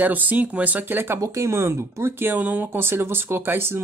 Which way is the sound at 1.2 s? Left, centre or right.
Right.